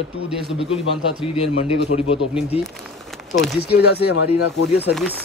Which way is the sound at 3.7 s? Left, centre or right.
Left.